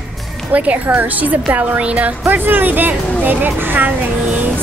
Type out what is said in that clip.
Look at her, she's a ballerina. Unfortunately, they didn't have any.